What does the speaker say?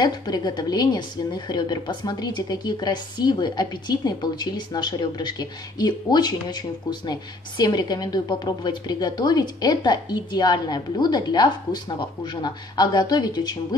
Приготовления свиных ребер. Посмотрите, какие красивые, аппетитные получились наши ребрышки. И очень-очень вкусные. Всем рекомендую попробовать приготовить. Это идеальное блюдо для вкусного ужина. А готовить очень быстро.